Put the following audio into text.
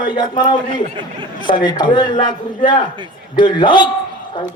यात म्हणा होती. चालेल काम. 1.5 लाख रुपया. 1.5 लाख. काय?